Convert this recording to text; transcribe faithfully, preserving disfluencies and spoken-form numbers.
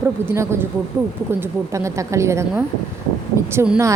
அப்புறம் புதினா கொஞ்சம் போட்டு உப்பு கொஞ்சம் போட்டாங்க. தக்காளி வதங்கும். மிச்சம் இன்னும்.